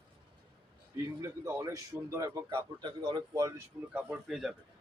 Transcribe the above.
প্রিন্টগুলো কিন্তু অনেক সুন্দর এবং কাপড়টা কিন্তু অনেক কোয়ালিটিফুল কাপড় পেয়ে যাবে।